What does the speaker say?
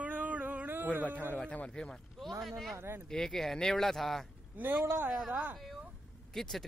और बैठा मार, बैठा मार, फिर मार। ना ना ना, रहने। एक है नेवला था। नेवला आया था। किस?